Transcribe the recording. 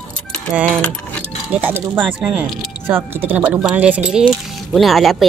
Dan dia tak ada lubang sebenarnya. So kita kena buat lubang dia sendiri guna alat apa.